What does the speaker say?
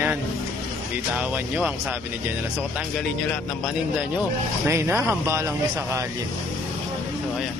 Yan. Bitawan nyo ang sabi ni General. So tanggalin nyo lahat ng paninda nyo na hinahambalang nyo sa kalye. So ayan.